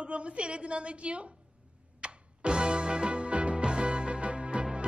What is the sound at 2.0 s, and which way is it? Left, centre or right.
Music, right.